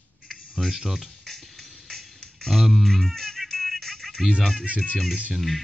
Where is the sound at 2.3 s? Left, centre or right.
Centre.